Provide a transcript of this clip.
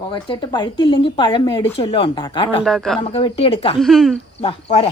പുകച്ചിട്ട് പഴുത്തില്ലെങ്കിൽ പഴം മേടിച്ചല്ലോ ഉണ്ടാക്കാം കേട്ടോ. നമുക്ക് വെട്ടിയെടുക്കാം. വാ പോരെ.